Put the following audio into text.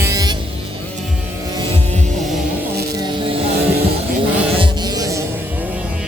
โอ้โหแกในการศึกษาที่มาด้วย